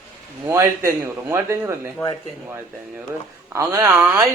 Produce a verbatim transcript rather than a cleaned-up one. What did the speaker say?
മൂവായിരത്തി അഞ്ഞൂറ്, മൂവായിരത്തി അഞ്ഞൂറല്ലേ? മൂവായിരത്തി അഞ്ഞൂറ്. മൂവായിരത്തി അഞ്ഞൂറ്. അങ്ങനെ ആയിരം.